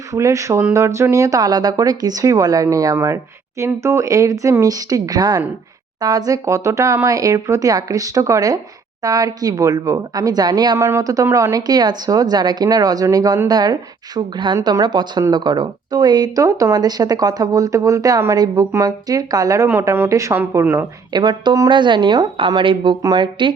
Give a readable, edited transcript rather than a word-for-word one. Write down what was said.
ফুলের সৌন্দর্য নিয়ে তো আলাদা করে কিছুই বলার নেই আমার, কিন্তু এর যে মিষ্টি ঘ্রাণ তা যে কতটা আমায় এর প্রতি আকৃষ্ট করে তা আর কি বলবো। আমি জানি আমার মতো তোমরা অনেকেই আছো যারা কিনা রজনীগন্ধার সুঘ্রাণ তোমরা পছন্দ করো। তো এই তো তোমাদের সাথে কথা বলতে বলতে আমার এই বুকমার্কটির কালারও মোটামুটি সম্পূর্ণ। এবার তোমরা জানিও আমার এই বুকমার্কটি।